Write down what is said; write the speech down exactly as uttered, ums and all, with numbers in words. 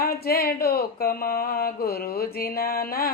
છે ડોકમાં, ગુરુજીના.